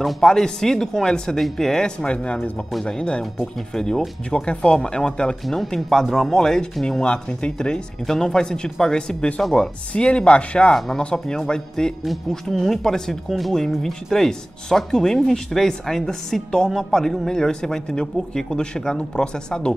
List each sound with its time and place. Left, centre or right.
0.2 s speech: centre
2.0 s speech: left
4.3 s speech: left
5.5 s speech: centre
7.0 s speech: left
10.7 s speech: centre
11.0 s speech: left